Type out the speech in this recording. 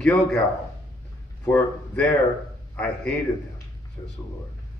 Gilgal, for there I hated them, says the Lord.